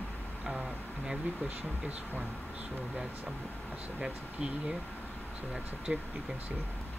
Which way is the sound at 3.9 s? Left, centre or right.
Centre.